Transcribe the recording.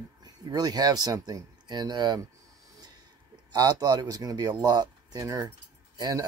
You really have something. And I thought it was going to be a lot thinner. And